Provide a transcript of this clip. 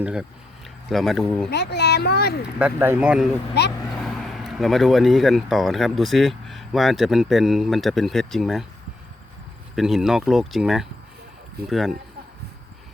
นะครับ เรามาดู Black Lemon Black Diamond ลูก Black เรามาดูอันนี้กันต่อนะครับ ดูซิว่ามันจะเป็นเพชรจริงไหมเป็นหินนอกโลกจริงไหมเพื่อนๆ